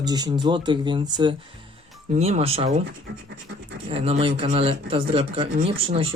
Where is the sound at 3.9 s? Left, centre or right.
Right.